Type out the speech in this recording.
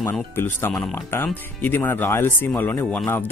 మనం పిలుస్తామన్నమాట. ఇది మన రాయలసీమలోని వన్ ఆఫ్